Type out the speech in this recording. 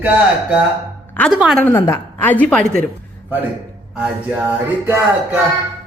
കാക്ക. അത് പാടണം നന്ദ, അജി പാടിത്തരും. പാട്. അജാരി കാക്ക.